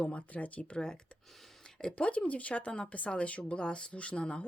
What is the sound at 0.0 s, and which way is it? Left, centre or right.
Speech, left.